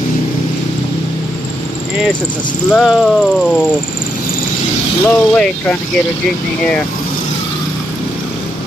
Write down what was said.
Yes, it's a slow, slow way trying to get a jeepney here.